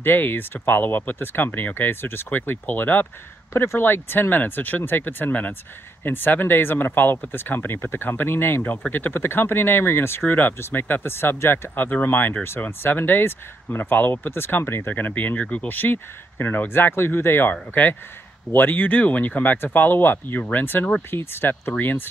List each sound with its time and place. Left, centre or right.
0.0 s speech: left
3.5 s speech: left